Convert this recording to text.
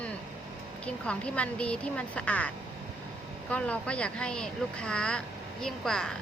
กินของที่มันดีที่มันสะอาด ก็เราก็อยากให้ลูกค้ายิ่งกว่า